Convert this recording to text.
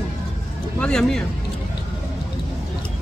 बहुत यम्मी है।